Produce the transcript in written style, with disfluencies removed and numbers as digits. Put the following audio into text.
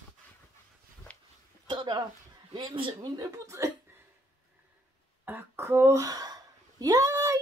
Ktorá viem, že mi nebude ako... Jaj!